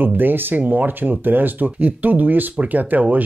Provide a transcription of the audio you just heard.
Imprudência e morte no trânsito, e tudo isso porque até hoje